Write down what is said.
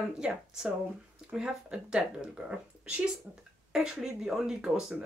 Yeah, so we have a dead little girl. She's actually the only ghost in